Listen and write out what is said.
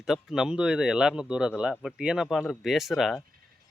ತಪ್ಪು ನಮ್ಮದು ಇದೆ, ಎಲ್ಲರನ್ನೂ ದೂರೋದಲ್ಲ. ಬಟ್ ಏನಪ್ಪ ಅಂದ್ರೆ ಬೇಸರ.